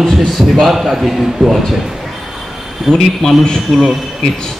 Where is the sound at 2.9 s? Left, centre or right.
Centre.